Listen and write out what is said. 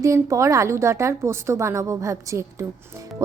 দিন পর আলু ডাঁটার পোস্ত বানাবো ভাবছি একটু।